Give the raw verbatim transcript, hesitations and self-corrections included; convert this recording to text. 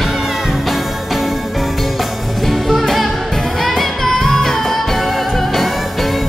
Forever and ever.